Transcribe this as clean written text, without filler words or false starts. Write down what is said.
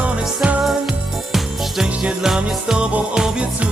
Wstań, szczęście dla mnie z tobą obiecuję.